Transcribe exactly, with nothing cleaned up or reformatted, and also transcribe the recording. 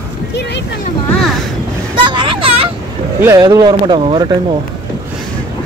சரி, வெயிட் பண்ணலாமா? இதோ வரேங்க. இல்லை, அதுக்குள்ள வர மாட்டாங்க, வர டைம் ஆகும்.